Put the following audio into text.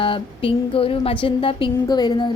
Pink, ഒരു magenta pink വരുന്ന.